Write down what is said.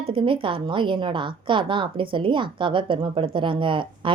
எல்லாத்துக்குமே காரணம் என்னோட அக்கா தான் அப்படின்னு சொல்லி அக்காவை பெருமைப்படுத்துகிறாங்க.